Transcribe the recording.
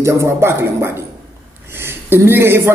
Jamfaa baake le, n baadiŋ. I miira i faŋ.